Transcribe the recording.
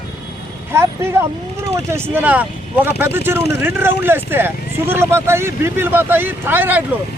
హ్యాపీగా అందరూ వచ్చేసిందన ఒక పెద్ద చెరువుని 2 రౌండ్లు వేస్తే షుగర్లు పోతాయి, బీపీలు పోతాయి, థైరాయిడ్లు.